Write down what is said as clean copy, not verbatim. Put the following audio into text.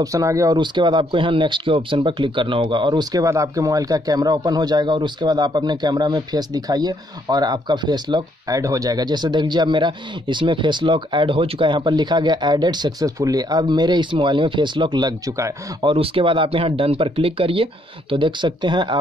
Option आ गया और उसके बाद आपको यहाँ नेक्स्ट के ऑप्शन पर क्लिक करना होगा और उसके बाद आपके मोबाइल का कैमरा ओपन हो जाएगा और उसके बाद आप अपने कैमरा में फेस दिखाइए और आपका face lock add हो जाएगा। जैसे देख लीजिए अब मेरा इसमें face lock add हो चुका है, यहाँ पर लिखा गया एडेड सक्सेसफुली। अब मेरे इस मोबाइल में फेस लॉक लग चुका है और उसके बाद आप यहाँ डन पर क्लिक करिए तो देख सकते हैं।